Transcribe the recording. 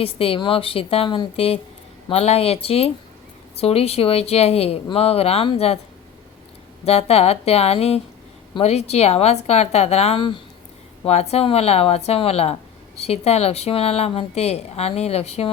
दिसते. मग सीता म्हणते, मला याची चोळी शिवायची आहे. मग राम जातात आणि मरीची आवाज काढतात, राम वाचव मला, वाचव मला. सीता लक्ष्मणाला म्हणते आणि लक्ष्मण.